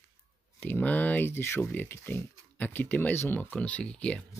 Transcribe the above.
Tem mais, deixa eu ver aqui tem. Aqui tem mais uma, que eu não sei o que que é.